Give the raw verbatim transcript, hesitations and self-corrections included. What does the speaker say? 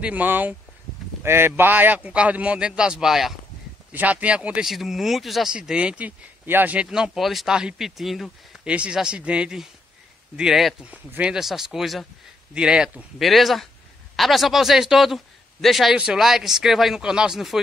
De mão, é, baia com carro de mão dentro das baias. Já tem acontecido muitos acidentes e a gente não pode estar repetindo esses acidentes direto, vendo essas coisas direto, beleza? Abração pra vocês todos, deixa aí o seu like, se inscreva aí no canal se não for.